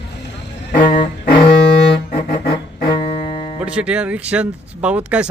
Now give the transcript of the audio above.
बडशेट, या रिक्षांबाबत काय?